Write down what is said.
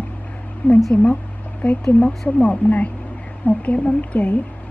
Mình sẽ móc cái kim móc số 1 này, một kéo bấm chỉ.